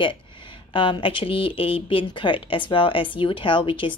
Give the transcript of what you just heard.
Get actually a bean curd as well as youtiao, which is